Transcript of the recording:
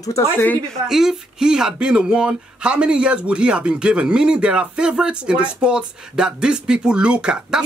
Twitter saying, if he had been the one, how many years would he have been given? Meaning there are favorites in the sports that these people look at. That's